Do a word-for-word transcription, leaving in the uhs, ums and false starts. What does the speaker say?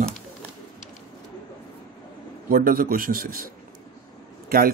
What does the question says? Calculate.